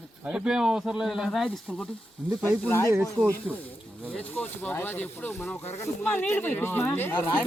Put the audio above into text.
Pipe ఏం అవసరం లేదు. రాయి తీసుకుని కొట్టు. ఉంది, పైపు ఉంది, వేసుకోవచ్చు. వేసుకోవచ్చు బాబు. అది ఎప్పుడు మనం ఒక అరగంట నీళ్ళు పోయి.